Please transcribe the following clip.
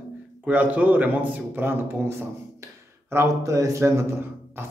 която ремонта си го правя напълно сам. Работата е следната. Аз